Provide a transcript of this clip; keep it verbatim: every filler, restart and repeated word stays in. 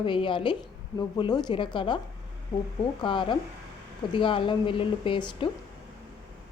వేయాలి. నువ్వులు, జీలకర్ర, ఉప్పు, కారం, కొద్దిగా అల్లం వెల్లుల్లి పేస్టు.